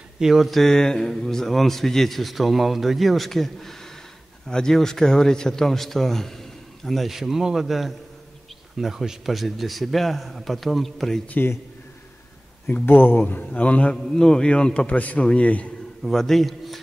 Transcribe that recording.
И вот он свидетельствовал молодой девушке, а девушка говорит о том, что она еще молода, она хочет пожить для себя, а потом прийти к Богу. А он, ну, и он попросил у ней воды.